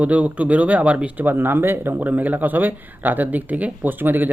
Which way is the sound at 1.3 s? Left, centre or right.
Right.